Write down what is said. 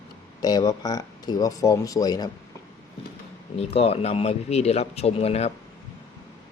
แต่ว่าพระถือว่าฟอร์มสวยนะครับ นี่ก็นำมาพี่ๆได้รับชมกันนะครับ